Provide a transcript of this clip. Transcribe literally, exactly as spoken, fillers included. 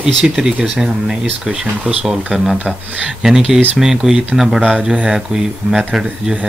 इसी तरीके से हमने इस क्वेश्चन को सॉल्व करना था, यानी कि इसमें कोई इतना बड़ा जो है कोई मेथड जो है।